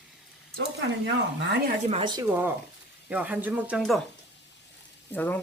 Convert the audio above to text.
쪽파는요 많이 하지 마시고 요 한 주먹 정도, 요 정도.